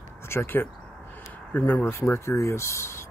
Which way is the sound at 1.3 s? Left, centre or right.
Centre.